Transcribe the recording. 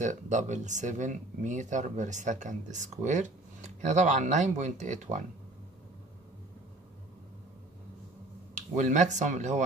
77 meter per second square. هنا طبعا 9.81، وال maximum اللي هو.